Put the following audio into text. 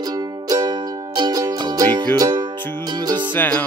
I wake up to the sound.